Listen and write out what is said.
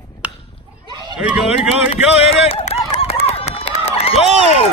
There you go, there you go, there you go, Aiden. Go!